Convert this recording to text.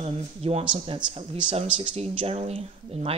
You want something that's at least 760 generally, in my